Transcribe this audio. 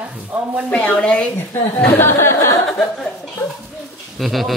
Ôm con mèo đây.